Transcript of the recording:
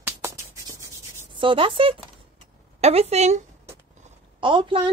So that's it. Everything, all plants.